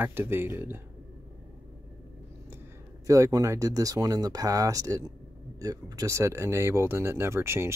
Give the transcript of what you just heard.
Activated. I feel like when I did this one in the past, it just said enabled and it never changed.